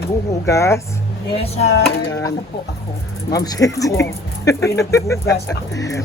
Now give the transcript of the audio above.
Huhugas. Yes, hi. Ayan. Ako po, ako. Ma'am Sheji. Ako. Ako yung naghuhugas. Ako.